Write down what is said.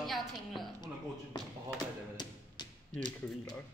要听了。不能过去。哦，对对对。也可以啦。